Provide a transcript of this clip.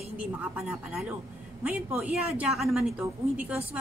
Hindi makapanapanalo. Ngayon po, iadya ka naman ito kung hindi ka